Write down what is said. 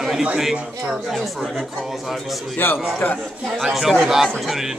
Anything for a good cause, obviously. Yo, I jumped at the opportunity.